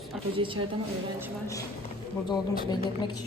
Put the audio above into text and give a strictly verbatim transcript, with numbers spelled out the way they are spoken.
Hoca içeride ama öğrenci var. Burada olduğumuzu belli etmek için.